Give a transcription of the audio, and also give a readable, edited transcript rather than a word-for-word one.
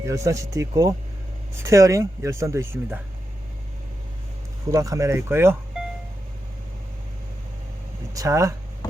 열선 시트 있고 스티어링 열선도 있습니다. 후방 카메라 있고요. 이 차.